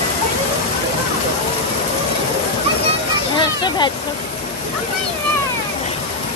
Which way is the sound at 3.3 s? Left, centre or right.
Centre.